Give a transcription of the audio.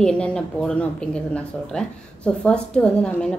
என்னென்ன போடணும் அப்படிங்கிறத நான் சொல்கிறேன். ஸோ ஃபஸ்ட்டு வந்து நம்ம என்ன